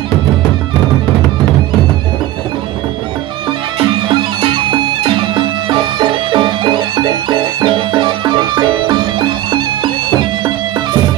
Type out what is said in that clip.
(no speech)